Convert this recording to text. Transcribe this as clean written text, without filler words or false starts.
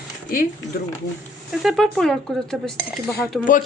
І другу. Я тепер поняла, откуда в тебе стільки багато.